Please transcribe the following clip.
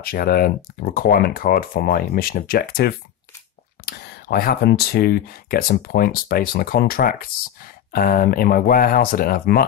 Actually had a requirement card for my mission objective. I happened to get some points based on the contracts. In my warehouse, I didn't have much.